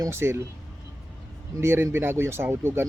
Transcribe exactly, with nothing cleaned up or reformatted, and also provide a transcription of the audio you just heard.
Yung sale, hindi rin binago yung sahod ko.